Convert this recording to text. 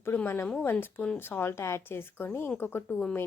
ఇప్పుడు మనము 1 spoon salt add చేసుకొని ఇంకొక 2